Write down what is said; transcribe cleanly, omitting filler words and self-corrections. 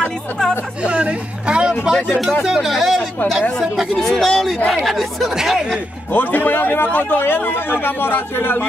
Alice tava essa semana, hein? Ah, rapaz, não, ele, você pega nisso não, Ali, pega nisso não. Hoje de manhã mesmo acordou ele e o namorado dele ali.